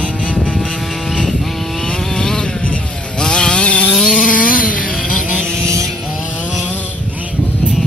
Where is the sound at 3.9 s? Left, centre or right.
Centre.